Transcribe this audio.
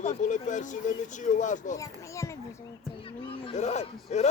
Ви були перші на м'ячі, уважно. Я не дуже це. Мені не Грай, грай.